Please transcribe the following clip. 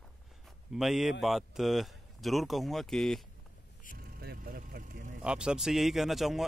मैं ये बात ज़रूर कहूँगा कि आप सबसे यही कहना चाहूँगा।